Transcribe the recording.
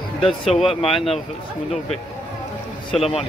ده السواق معانا اسمه نوبي. السلام عليكم.